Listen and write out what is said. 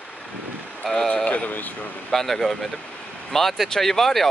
Türkiye'de ben hiç görmedim. Ben de görmedim. Mate çayı var ya.